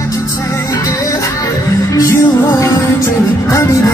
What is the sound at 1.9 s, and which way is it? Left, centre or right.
Music, left.